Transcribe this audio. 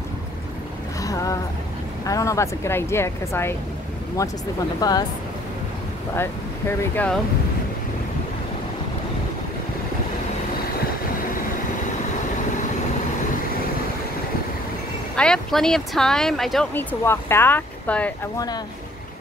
I don't know if that's a good idea because I want to sleep on the bus, but here we go. I have plenty of time. I don't need to walk back, but I want to.